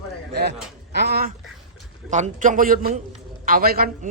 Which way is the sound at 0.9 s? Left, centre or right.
Right.